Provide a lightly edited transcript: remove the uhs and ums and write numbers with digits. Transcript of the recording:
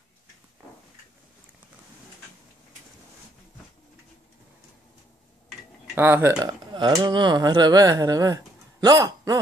Ah, I don't know. Al revés, al revés. No, no.